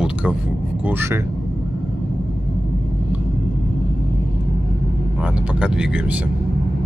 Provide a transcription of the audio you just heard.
Будка в глуши. Ладно, пока двигаемся.